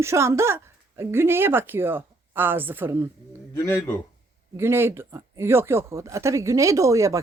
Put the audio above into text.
Şu anda güneye bakıyor ağzı fırının. Güneydoğu. Güney, yok yok. Tabii güneydoğuya.